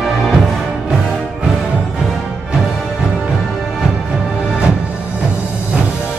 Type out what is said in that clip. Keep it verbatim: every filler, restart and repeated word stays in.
(no speech)